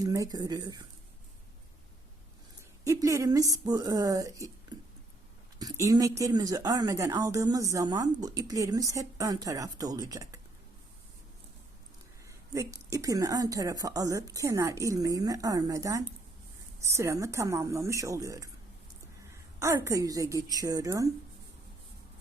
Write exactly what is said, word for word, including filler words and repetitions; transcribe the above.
İlmek örüyorum. İplerimiz bu e, ilmeklerimizi örmeden aldığımız zaman bu iplerimiz hep ön tarafta olacak. Ve ipimi ön tarafa alıp kenar ilmeğimi örmeden sıramı tamamlamış oluyorum. Arka yüze geçiyorum.